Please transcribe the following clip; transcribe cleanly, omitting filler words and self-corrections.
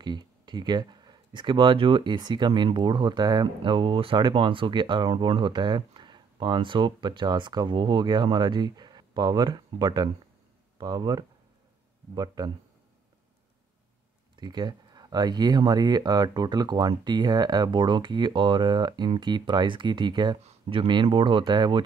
की, ठीक है। इसके बाद जो एसी का मेन बोर्ड होता है वो 550 के अराउंड बाउंड होता है, 550 का वो हो गया हमारा जी। Power button, ठीक है। ये हमारी टोटल क्वांटिटी है बोर्डों की और इनकी प्राइस की, ठीक है। जो मेन बोर्ड होता है वो।